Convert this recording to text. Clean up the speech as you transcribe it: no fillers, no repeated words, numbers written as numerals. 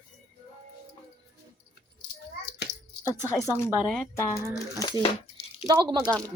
At saka isang bareta. Kasi hindi ako gumagamit.